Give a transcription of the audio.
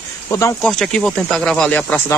Vou dar um corte aqui, vou tentar gravar ali a Praça da